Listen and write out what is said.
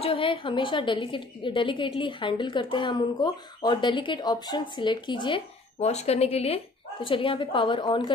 जो है हमेशा डेलिकेटली हैंडल करते हैं हम उनको, और delicate option select कीजिए वॉश करने के लिए। तो चलिए यहाँ पे पावर ऑन कर।